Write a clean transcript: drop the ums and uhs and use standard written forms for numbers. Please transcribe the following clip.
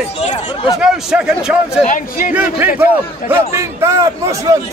There's no second chances. You people have been bad Muslims.